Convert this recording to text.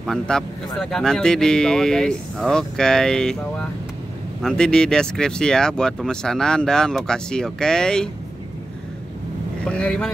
Mantap. Nanti di oke. Nanti di deskripsi ya buat pemesanan dan lokasi, oke. Pengiriman.